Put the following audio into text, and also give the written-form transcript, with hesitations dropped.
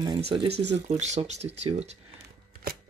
So this is a good substitute.